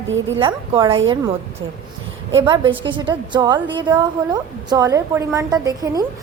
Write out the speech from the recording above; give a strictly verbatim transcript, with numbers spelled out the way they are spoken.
দিয়ে দিলাম কড়াইয়ের মধ্যে। এবার বেশ কিছুটা জল দিয়ে দেওয়া হলো। জলের পরিমাণটা দেখে নিন।